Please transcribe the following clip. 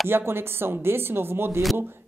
E a conexão desse novo modelo